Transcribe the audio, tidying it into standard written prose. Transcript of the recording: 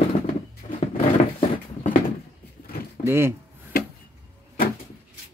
Di.